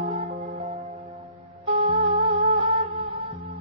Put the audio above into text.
(no speech)